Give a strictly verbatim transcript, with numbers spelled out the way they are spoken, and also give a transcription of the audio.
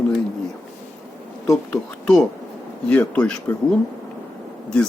Ні. Тобто, хто є той шпигун,